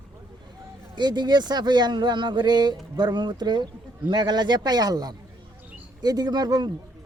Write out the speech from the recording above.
এদিকে চাপাই আনলো আমাদের ব্রহ্মপুত্রে, মেঘালয় যে পাই হারলাম, এদিকে মারব।